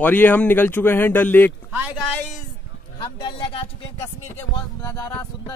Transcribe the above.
और ये हम निकल चुके हैं डल lake. Hi guys, हम डल लेक आ चुके हैं। कश्मीर के बहुत नज़ारा सुंदर।